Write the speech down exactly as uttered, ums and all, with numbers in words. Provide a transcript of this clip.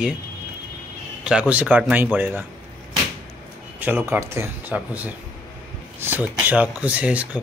ये चाकू से काटना ही पड़ेगा। चलो काटते हैं चाकू से। सो चाकू से इसको।